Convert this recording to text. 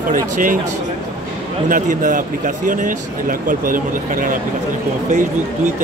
For Exchange, una tienda de aplicaciones en la cual podremos descargar aplicaciones como Facebook, Twitter.